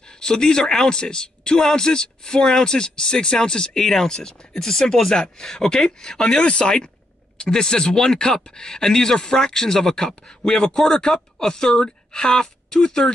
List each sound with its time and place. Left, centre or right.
0.2 s a man's voice: centre